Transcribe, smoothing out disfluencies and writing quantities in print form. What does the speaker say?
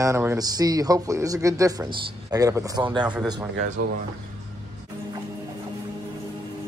And we're gonna see, hopefully there's a good difference. I gotta put the phone down for this one, guys. Hold on.